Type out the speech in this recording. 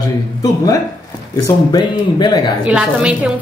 tudo, né? Eles são bem, bem legais. E lá também tem um